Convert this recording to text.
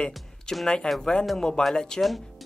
ចំណែកឯ Van និង Mobile Legends។